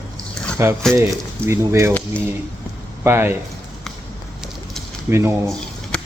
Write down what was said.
คาเฟ่วีนูเวลมี ป้าย เมนู